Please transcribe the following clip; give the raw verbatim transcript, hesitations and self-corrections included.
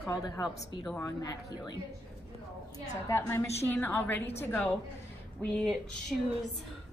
To help speed along that healing. So I've got my machine all ready to go. We choose